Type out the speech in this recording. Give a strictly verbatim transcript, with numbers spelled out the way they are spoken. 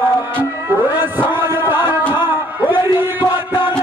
ओए समझदार था तेरी बात।